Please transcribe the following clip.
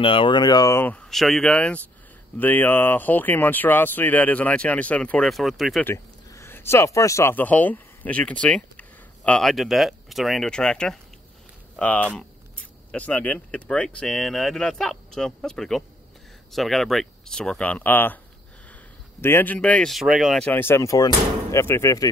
Now we're going to go show you guys the hulking monstrosity that is a 1997 Ford F-350. So first off, the hole, as you can see, I did that because I ran into a tractor. That's not good. Hit the brakes and I did not stop. So that's pretty cool. So I got a brake to work on. The engine bay is just a regular 1997 Ford F-350.